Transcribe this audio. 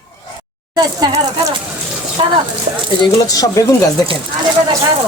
এই যে এগুলো হচ্ছে সব বেগুন গাছ দেখেন।